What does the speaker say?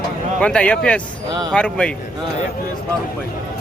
कोणता? FS Farooq भाई. FS Farooq.